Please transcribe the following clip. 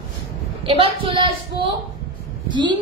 এবার চলে আসবো। গ্রিন।